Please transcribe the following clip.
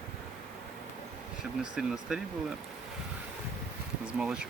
Щоб не сильно старі були. З молочком.